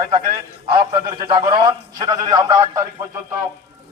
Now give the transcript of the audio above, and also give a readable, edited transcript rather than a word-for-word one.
থাকে, আপনাদের যে জাগরণ, সেটা যদি আমরা 8 তারিখ পর্যন্ত।